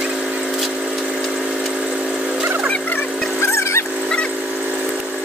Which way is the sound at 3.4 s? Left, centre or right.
Left.